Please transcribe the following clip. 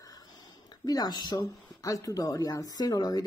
Vi lascio al tutorial, se non lo avete.